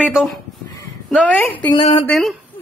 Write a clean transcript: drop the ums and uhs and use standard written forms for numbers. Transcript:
Ito. Daw eh, tingnan natin.